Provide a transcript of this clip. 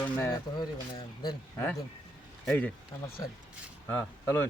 না। তো হয়ে না দেন। হ্যাঁ? দেন। এই যে। আমার সাইড। হ্যাঁ, চলো।